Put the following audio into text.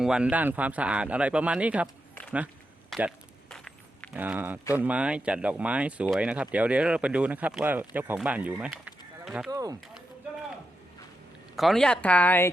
วัลด้านความสะอาดอะไรประมาณนี้ครับนะจัด ต้นไม้จัดดอกไม้สวยนะครับ เดี๋ยวเราไปดูนะครับว่าเจ้าของบ้านอยู่ไหม ครับ ขออนุญาตถ่าย